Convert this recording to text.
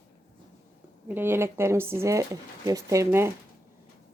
Böyle yeleklerimi size gösterme.